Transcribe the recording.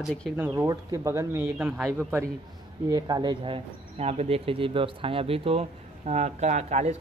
देखिए एकदम रोड के बगल में एकदम हाईवे पर ही ये कॉलेज है। यहाँ पे देख लीजिए व्यवस्थाएं। अभी तो कॉलेज।